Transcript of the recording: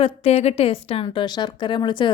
പ്രത്യേക ടേസ്റ്റാണ് കേട്ടോ ശർക്കര നമ്മൾ.